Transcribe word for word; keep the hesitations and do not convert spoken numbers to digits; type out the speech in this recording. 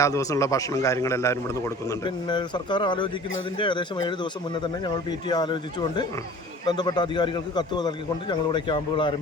ദിവസമുള്ള ഭക്ഷണം കാര്യങ്ങളെല്ലാവരും ഇവിടുന്ന് കൊടുക്കുന്നുണ്ട്. പിന്നെ സർക്കാർ ആലോചിക്കുന്നതിന്റെ ഏകദേശം ഏഴ് ദിവസം മുന്നേ തന്നെ ഞങ്ങൾ P T A ആലോചിച്ചുകൊണ്ട് ബന്ധപ്പെട്ട അധികാരികൾക്ക് കത്ത് നൽകിക്കൊണ്ട് ഞങ്ങളിവിടെ ക്യാമ്പുകൾ ആരംഭിച്ചു.